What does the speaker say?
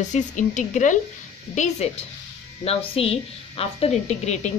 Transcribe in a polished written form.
This is integral dz. Now see, after integrating